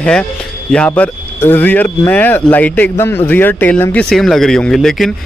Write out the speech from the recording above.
है। यहाँ पर रियर में लाइटें एकदम rear tail lamp की सेम लग रही होंगी, लेकिन।